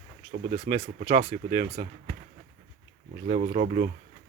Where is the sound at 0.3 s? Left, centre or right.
Right.